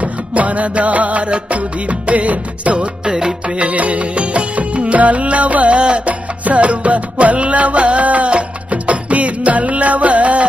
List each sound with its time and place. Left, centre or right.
0.0 s music: right
3.1 s music: right
3.4 s music: right
4.9 s music: right
5.8 s music: right
6.4 s music: right